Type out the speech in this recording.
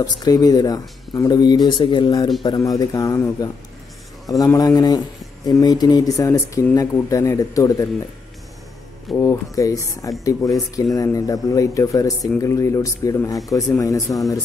Subscribe ചെയ്തിടുക. നമ്മുടെ വീഡിയോസൊക്കെ എല്ലാവരും പരമാവധി കാണാൻ നോക്കുക. അപ്പോൾ നമ്മളങ്ങനെ M1887 സ്കിന്നെ കൂട്ടാൻ എടുത്തു കൊടുത്തിട്ടുണ്ട്. ഓ ഗൈസ്, അടിപൊളി സ്കിന്ന് തന്നെ. Double rate of fire, single reload സ്പീഡും ആക്യുറസി മൈനസും ആവുന്നൊരു.